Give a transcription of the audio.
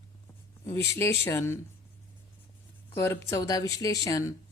विश्लेषण, कर्ब 14 विश्लेषण.